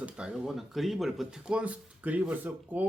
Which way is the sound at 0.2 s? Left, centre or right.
Centre.